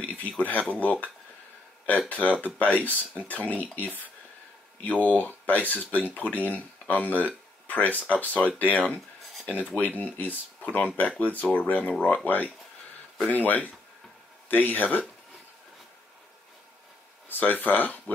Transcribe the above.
If you could have a look at the base and tell me if your base has been put in on the press upside down and if Weedon is put on backwards or around the right way. But anyway, there you have it. So far,